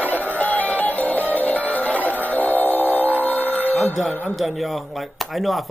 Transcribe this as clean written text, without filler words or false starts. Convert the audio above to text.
I'm done. I'm done, y'all. Like, I know I